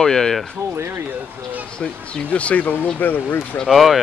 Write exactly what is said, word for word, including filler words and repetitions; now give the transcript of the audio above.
Oh, yeah, yeah. This whole area is. Uh... See, so you can just see the little bit of the roof right there. Oh, yeah.